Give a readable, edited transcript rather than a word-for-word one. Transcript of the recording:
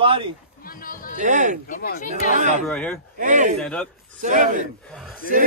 Body. 10. Come on. Stop it right here. 8. Stand up. 7. 6.